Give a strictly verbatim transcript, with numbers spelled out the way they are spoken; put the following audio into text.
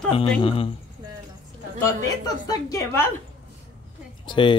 Tengo. Uh-huh. Toditos están llevados. Sí.